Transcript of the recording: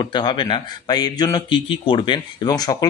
করতে হবে না, বা এর জন্য কি কি করবেন এবং সকল।